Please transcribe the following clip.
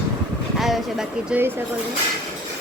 આવ્યો છે. બાકી જોઈ શકો છો.